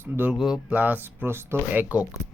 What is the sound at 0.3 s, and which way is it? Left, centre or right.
Speech, centre.